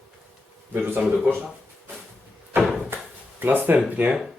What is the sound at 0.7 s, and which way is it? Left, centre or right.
Speech, right.